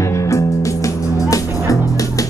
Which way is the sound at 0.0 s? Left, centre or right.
Left.